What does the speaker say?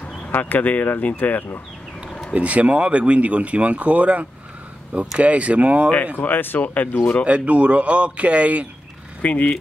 Accadere all'interno. Vedi, si muove, quindi continua ancora. Ok, si muove. Ecco, adesso è duro. È duro, ok. Quindi.